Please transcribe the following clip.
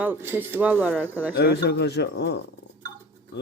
Festival var arkadaşlar. Evet arkadaşlar. O.